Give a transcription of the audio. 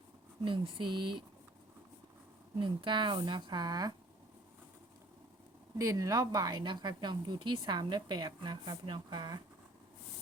14 19นะคะ เด่นรอบบ่ายนะคะพี่น้องอยู่ที่3และ8นะคะพี่น้องคะ